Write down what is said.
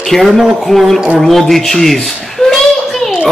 Caramel corn or moldy cheese? Me.